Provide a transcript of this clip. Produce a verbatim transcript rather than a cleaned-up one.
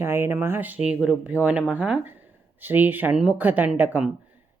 నమః. శ్రీ గురుభ్యో నమః. శ్రీ షణ్ముఖదండకం.